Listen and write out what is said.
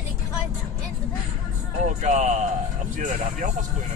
Eine Kreuzung innen drin. Oh Gott. Auf dieser Seite haben die auch was Grünes.